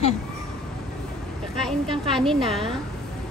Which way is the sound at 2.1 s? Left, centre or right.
Centre.